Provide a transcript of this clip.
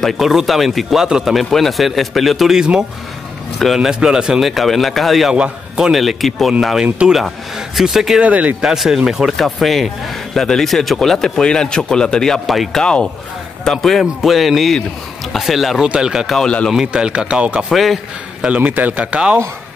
Paicol Ruta 24, también pueden hacer espeleoturismo, una exploración de caverna caja de agua con el equipo Naventura. Si usted quiere deleitarse del mejor café, la delicia del chocolate, puede ir a Chocolatería Paicao. También pueden ir a hacer la ruta del cacao, la lomita del cacao café, la lomita del cacao.